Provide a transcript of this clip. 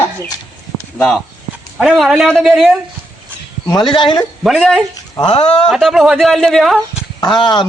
લાવ. અરે મારે લેવા તો બે રેલ. મળી જાય ને? મળી જાય. હા. આ તો આપણે હોજે આલી દે બે, હા. હા.